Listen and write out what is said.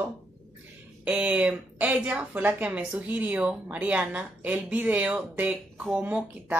Ella fue la que me sugirió, Mariana, el video de cómo quitar.